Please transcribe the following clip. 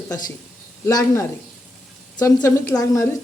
अशी लागणारी चमचमीत लागणारी.